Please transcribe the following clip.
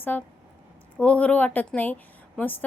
असा ओहर वाटत नाही. मस्त.